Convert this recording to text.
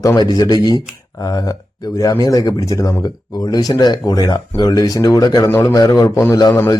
വറ്റിച്ചിട്ട് ഈ ഗൗരാമികളെയൊക്കെ പിടിച്ചിട്ട് നമുക്ക് ഗോൾഡ് ഫിഷിന്റെ കൂടെ ഇടാം. ഗോൾഡ് ഫിഷിന്റെ കൂടെ കിടന്നോളും, വേറെ കുഴപ്പമൊന്നുമില്ലാതെ നമ്മൾ.